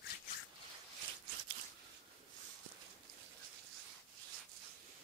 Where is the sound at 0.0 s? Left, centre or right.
Left.